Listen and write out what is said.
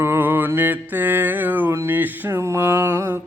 মরণেতেও নিসমা।